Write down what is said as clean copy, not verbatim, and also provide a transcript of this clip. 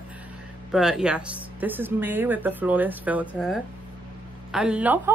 But yes, this is me with the flawless filter. I love how